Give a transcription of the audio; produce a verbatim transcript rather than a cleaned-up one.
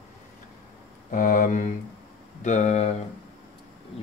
Um, the